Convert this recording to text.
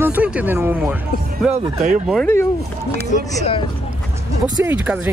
Não tô entendendo o humor. Não, não tem humor nenhum. Tudo certo. Você aí de casa já